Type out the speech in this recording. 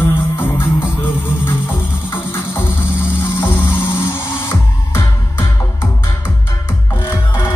Sầu.